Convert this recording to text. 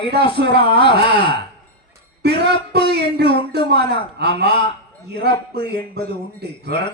மகிடாசுரா, பிறப்பு என்று உண்டுமானால் ஆமா, இறப்பு என்பது உண்டு.